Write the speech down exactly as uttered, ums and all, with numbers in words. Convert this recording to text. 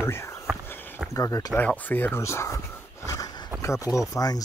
I gotta go to the outfitters. A couple little things.